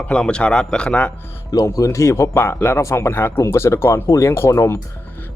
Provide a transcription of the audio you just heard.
พลังประชารัฐและคณะลงพื้นที่พบปะและรับฟังปัญหากลุ่มเกษตรกรผู้เลี้ยงโคนม